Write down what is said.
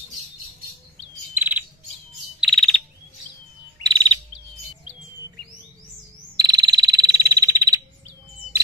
(no speech)